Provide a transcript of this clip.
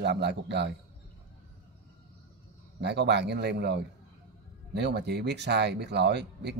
Làm lại cuộc đời. Nãy có bàn với anh Liêm rồi, nếu mà chị biết sai, biết lỗi, biết.